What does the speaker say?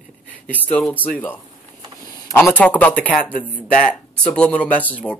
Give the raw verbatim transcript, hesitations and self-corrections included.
You still don't see, though. I'm gonna talk about the cat, the, that subliminal message more.